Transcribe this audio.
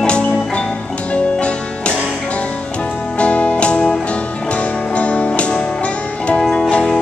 (no speech)